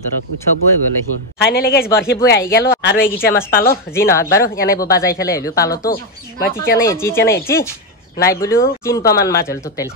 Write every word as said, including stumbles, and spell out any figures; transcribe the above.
ধৰক উঠবই বোলে সি। Finally guys বৰশী বৈ আহি গ'লো আৰু এইকেইটা মাছ পালো, যি নহওক বাৰু এনে বাজাই পেলাই হ'লেও পালো তো। মই তেতিয়া নাই হেচি, এতিয়া নাই হেচি নাই বোলো তিন পামান মাছ হ'ল টোটেল।